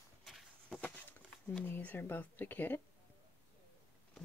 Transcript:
And these are both the kit.